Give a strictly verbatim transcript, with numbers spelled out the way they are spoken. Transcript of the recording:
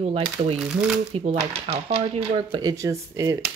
People like the way you move. People like how hard you work, but it just, it.